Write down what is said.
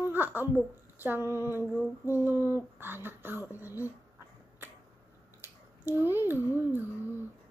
목장 유기농 바나나 우유는.